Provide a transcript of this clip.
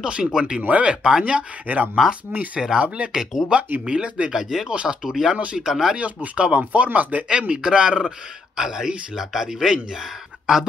1959 España era más miserable que Cuba y miles de gallegos, asturianos y canarios buscaban formas de emigrar a la isla caribeña. A